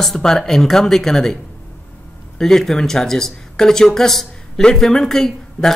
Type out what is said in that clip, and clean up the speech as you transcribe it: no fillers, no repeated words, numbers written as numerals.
لپاره income دی کنه دی؟ Late payment charges، کله چې یو کس late payment کوي، د.